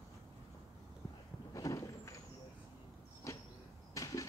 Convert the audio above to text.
(no speech)